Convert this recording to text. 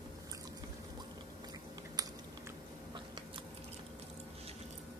(no speech)